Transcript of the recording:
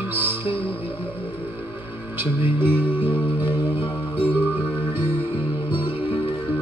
You say to me.